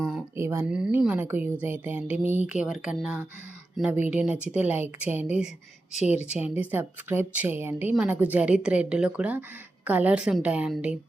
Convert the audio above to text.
ఇవన్నీ మనకు యూజ్ అవుతాయండి. మీకు ఎవరికన్నా నా వీడియో నచ్చితే లైక్ చేయండి, షేర్ చేయండి, సబ్స్క్రైబ్ చేయండి. మనకు జరీ థ్రెడ్లో కూడా కలర్స్ ఉంటాయండి.